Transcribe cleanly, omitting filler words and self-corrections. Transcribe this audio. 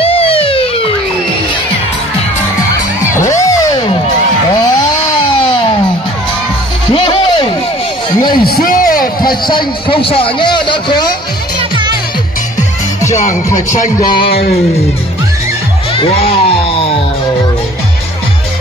Ngày xưa Thạch Sanh không sợ nhá, đã có chàng Thạch Sanh rồi. Wow.